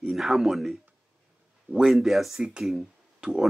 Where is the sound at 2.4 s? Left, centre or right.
Centre.